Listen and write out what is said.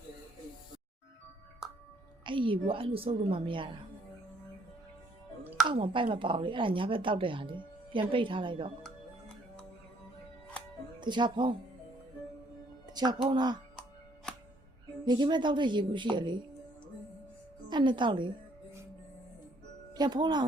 အဲ့ရေဘူးကအဲ့လိုစုပ်လို့မှမရတာ။အောက်မှာပိုက်မပေါလေ။အဲ့ဒါညဘက်သောက်တဲ့ဟာလေ။ပြန်ပိတ်ထားလိုက်တော့တခြားဖုံးတခြားဖုံးလား။နေကင်းမဲ့သောက်တဲ့ရေဘူးရှိရလေ။အဲ့နဲ့သောက်လေ။ပြန်ဖုံးလိုက်။